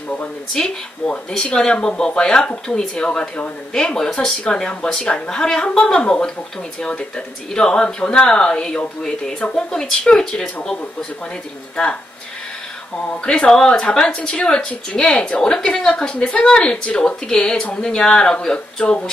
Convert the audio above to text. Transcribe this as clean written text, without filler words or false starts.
먹었는지, 뭐 4시간에 한 번 먹어야 복통이 제어가 되었는데 뭐 6시간에 한 번씩 아니면 하루에 한 번만 먹어도 복통이 제어됐다든지 이런 변화의 여부에 대해서 꼼꼼히 치료일지를 적어볼 것을 권해드립니다. 그래서 자반증 치료 원칙 중에 이제 어렵게 생각하시는데 생활일지를 어떻게 적느냐라고 여쭤보시는